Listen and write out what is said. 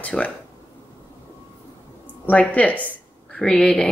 To it. Like this, creating.